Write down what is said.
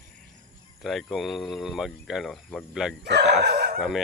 Try kong mag-vlog sa taas mamaya.